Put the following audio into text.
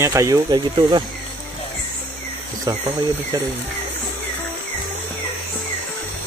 Kayu kayak gitulah. Susah apa lagi mencari.